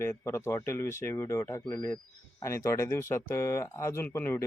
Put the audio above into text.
आहेत, परत हॉटेलविषयी व्हिडिओ टाकलेले आहेत आणि थोड्या दिवसात अजून पण व्हिडिओ.